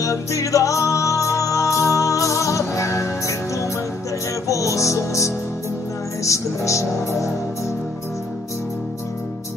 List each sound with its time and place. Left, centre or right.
0.0 s music: left
6.2 s speech: left